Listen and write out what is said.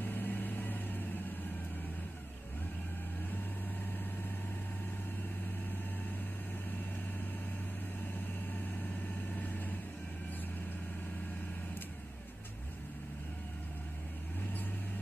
(no speech)